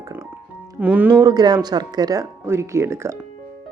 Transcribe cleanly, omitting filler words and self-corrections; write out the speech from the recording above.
300 gram ശർക്കര ഉരുക്കിയെടുക്കാം.